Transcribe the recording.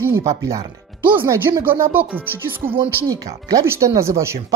Linii papilarnych. Tu znajdziemy go na boku w przycisku włącznika. Klawisz ten nazywa się